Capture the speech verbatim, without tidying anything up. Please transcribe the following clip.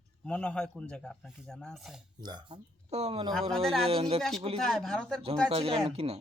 মনে হয় কোন জায়গা আপনার কি জানা আছে? না। তো মনে করো ওই যে আপনাদের আদি নিবাস কি বলি কোথায়? ভারতের কোথায় ছিলেন? ঝুমকা কি না।